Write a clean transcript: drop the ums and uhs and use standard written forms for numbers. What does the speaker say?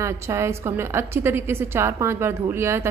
अच्छा है। इसको हमने अच्छी तरीके से 4-5 बार धो लिया है।